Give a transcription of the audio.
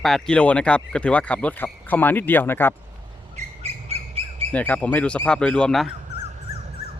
8 กิโลนะครับก็ถือว่าขับรถขับเข้ามานิดเดียวนะครับ เนี่ยครับผมให้ดูสภาพโดยรวมนะ